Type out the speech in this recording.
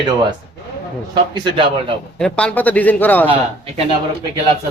আছে, সবকিছু double double. এটা পান পাতা ডিজাইন করা আছে। হ্যাঁ, এখানে আবার উপরে গ্লাস।